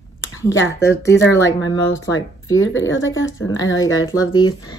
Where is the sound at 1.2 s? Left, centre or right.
Left.